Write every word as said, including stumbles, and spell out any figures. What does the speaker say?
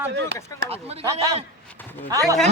आतमध्ये.